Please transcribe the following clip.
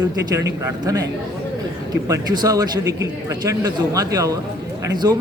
चरणी प्रार्थना आहे की 25वा वर्ष देखील प्रचंड जोमात यावं आणि जोमात.